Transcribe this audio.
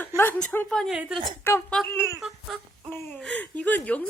난장판이야, 얘들아, 잠깐만. 이건 영.